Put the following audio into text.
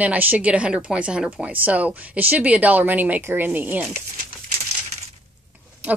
Then I should get 100 points, 100 points. So it should be a dollar moneymaker in the end.